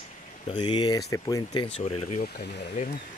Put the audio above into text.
Lo divide este puente sobre el río Cañaveralejo.